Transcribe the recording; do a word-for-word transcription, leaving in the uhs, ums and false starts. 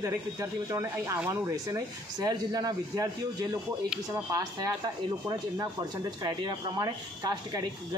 દરેક વિદ્યાર્થી મિત્રોને અહીં આવવાનું રહેશે નહીં. શહેર જિલ્લાના વિદ્યાર્થીઓ જે લોકો એક વિષયમાં પાસ થયા હતા એ લોકોને જ એમના પર્સન્ટેજ ક્રાઇટેરિયા પ્રમાણે કાસ્ટ કેટેગરી.